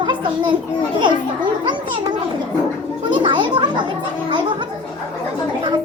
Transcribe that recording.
할 수 없는 그게 있어. 공부 편지에는 항상 그게 있어. 본인 알고 한 거겠지? 알고.